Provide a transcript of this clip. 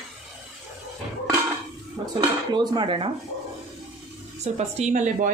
ಇವಾಗ ಸ್ವಲ್ಪ ಕ್ಲೋಸ್ ಮಾಡೋಣ, ಸ್ವಲ್ಪ ಸ್ಟೀಮಲ್ಲೇ ಬಾಯ್ಲ್.